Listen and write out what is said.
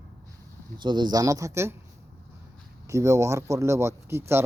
যদি জানা থাকে কি ব্যবহার করলে বা কী।